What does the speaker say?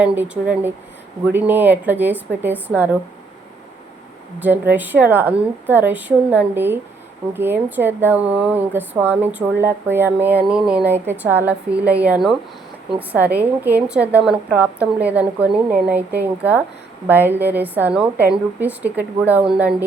చూడండి గుడిని ఎట్లా చేసి పెట్టేస్తున్నారు. రష్ అంత రష్ ఉందండి. ఇంకేం చేద్దాము, ఇంకా స్వామిని చూడలేకపోయామే అని నేనైతే చాలా ఫీల్ అయ్యాను. ఇంక సరే ఇంకేం చేద్దాం, మనకు ప్రాప్తం లేదనుకొని నేనైతే ఇంకా బయలుదేరేసాను. 10 రూపీస్ టికెట్ కూడా ఉందండి.